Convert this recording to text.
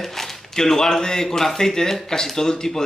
Que en lugar de con aceite, casi todo el tipo